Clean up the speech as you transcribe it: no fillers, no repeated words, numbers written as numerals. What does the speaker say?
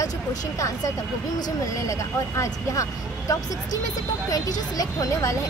जो क्वेश्चन का आंसर था वो भी मुझे मिलने लगा। और आज यहाँ टॉप 60 में से टॉप 20 जो सिलेक्ट होने वाले हैं।